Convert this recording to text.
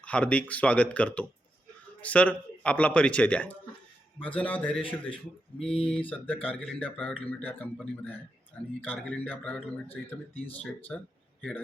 हार्दिक स्वागत करतो. सर, आपला परिचय द्या. माझं नाव धैर्यशील देशमुख. मी सध्या कारगिल India private limited या कंपनीमध्ये आहे आणि कारगिल इंडिया प्रायव्हेट लिमिटेडचं इथं मी तीन स्टेटचा हेड आहे.